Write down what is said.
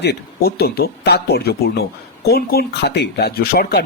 Budget অত্যন্ত তাৎপর্যপূর্ণ। কোন কোন খাতে রাজ্য সরকার